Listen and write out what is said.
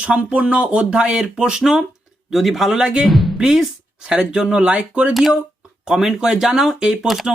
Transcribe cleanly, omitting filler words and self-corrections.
সম্পূর্ণ অধ্যায়ের প্রশ্ন। যদি ভালো লাগে প্লিজ স্যারের জন্য লাইক করে দিও, কমেন্ট করে জানাও এই প্রশ্ন।